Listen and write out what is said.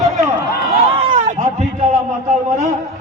হাতি তালা মাতাল মারা।